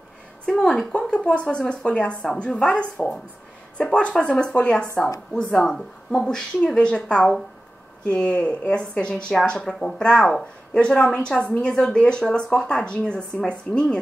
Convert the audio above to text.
Simone, como que eu posso fazer uma esfoliação? De várias formas. Você pode fazer uma esfoliação usando uma buchinha vegetal, que é essas que a gente acha para comprar, ó. Eu geralmente as minhas eu deixo elas cortadinhas assim, mais fininhas.